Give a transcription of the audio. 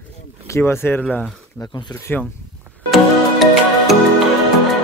Aquí va a ser la construcción.